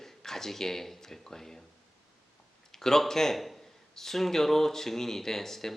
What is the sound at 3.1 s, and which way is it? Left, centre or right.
Speech, centre.